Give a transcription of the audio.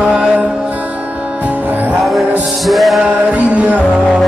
I haven't said enough.